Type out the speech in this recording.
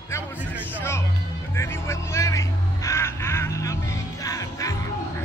That was a show. And then he went Lenny. I mean, God damn.